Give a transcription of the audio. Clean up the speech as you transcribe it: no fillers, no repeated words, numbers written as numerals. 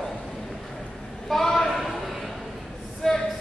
5, 6.